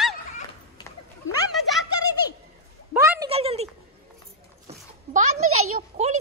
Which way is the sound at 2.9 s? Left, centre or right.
Centre.